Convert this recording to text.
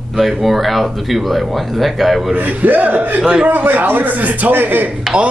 Like when we're out, the people are like, why is that guy with him? Yeah. Like, Wait, Alex is token. Hey, all